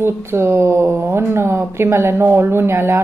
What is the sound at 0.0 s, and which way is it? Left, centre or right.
Speech, right.